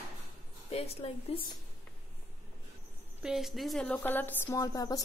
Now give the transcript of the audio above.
Paste like this. Paste these yellow colored small papers.